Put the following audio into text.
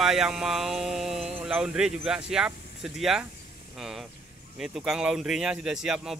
Yang mau laundry juga siap sedia. Ini tukang laundrynya sudah siap mau.